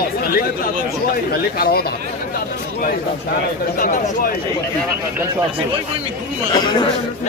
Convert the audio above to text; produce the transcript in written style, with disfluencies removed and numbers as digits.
خليك على وضعك.